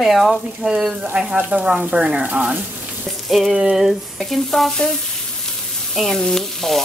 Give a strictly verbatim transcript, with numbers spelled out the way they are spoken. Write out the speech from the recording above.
Fail because I had the wrong burner on. This is chicken sausage and meatball.